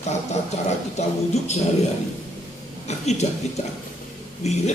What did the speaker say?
Tata cara kita wudhu sehari-hari, akidah kita, wirid.